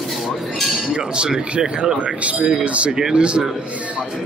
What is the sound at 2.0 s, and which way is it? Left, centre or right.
Speech, right.